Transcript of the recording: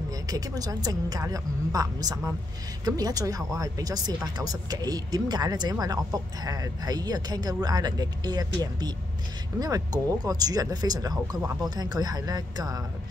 嘅，其實基本上正價呢就550蚊。咁而家最後我係俾咗490幾，點解咧？就因為咧我 book 喺呢個 Kangaroo Island 嘅 Airbnb。咁因為嗰個主人都非常之好，佢話俾我聽，佢係咧個。